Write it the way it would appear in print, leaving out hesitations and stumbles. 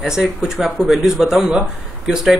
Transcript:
ऐसे कुछ मैं आपको वैल्यूज बताऊंगा कि उस टाइप।